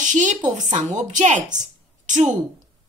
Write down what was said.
Shape of some objects. True.